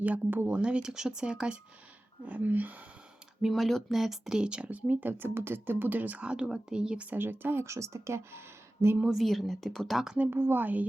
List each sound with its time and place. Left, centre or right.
0.0 s speech: right
0.5 s speech: centre
2.2 s speech: right
3.4 s speech: centre
4.0 s speech: centre
7.1 s speech: right
9.0 s speech: centre
10.2 s speech: right